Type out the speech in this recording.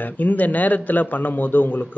இந்த நேரத்தில் பண்ணும்போது உங்களுக்கு